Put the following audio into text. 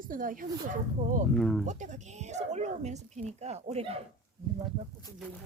가 향도 좋고 꽃대가 계속 올라오면서 피니까 오래가요.